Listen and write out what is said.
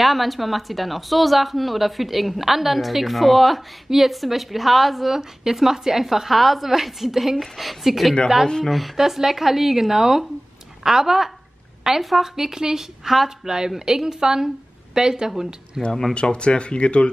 Ja, manchmal macht sie dann auch so Sachen oder führt irgendeinen anderen Trick vor, wie jetzt zum Beispiel Hase. Jetzt macht sie einfach Hase, weil sie denkt, sie kriegt dann das Leckerli, genau. Aber einfach wirklich hart bleiben. Irgendwann bellt der Hund. Ja, man braucht sehr viel Geduld.